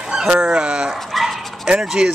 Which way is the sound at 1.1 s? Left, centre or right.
Centre.